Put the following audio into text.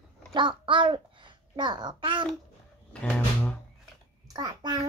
Đỏ, đỏ cam. Cam đúng không? Quả táo.